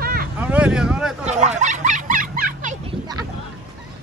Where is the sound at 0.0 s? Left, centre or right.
Right.